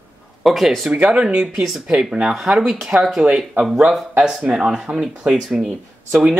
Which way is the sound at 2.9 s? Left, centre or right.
Right.